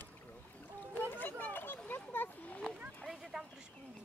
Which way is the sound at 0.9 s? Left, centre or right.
Left.